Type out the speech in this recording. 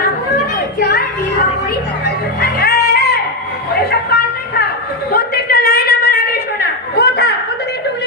জয় বিবাহ করি। এই, এই, এসব কাল লেখা, প্রত্যেকটা লাইন আমার আগে শোনা। কোথা কোথা দিয়ে টুকলি।